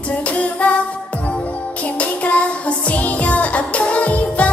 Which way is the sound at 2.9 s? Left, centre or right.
Left.